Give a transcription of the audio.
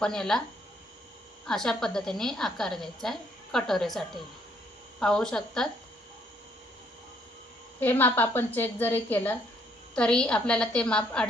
आपण याला अशा पद्धतीने आकार द्यायचा आहे कटोरीसाठी. पाहू शकतात, हे माप आपण चेक जरी केलं तरी आपल्याला ते माप.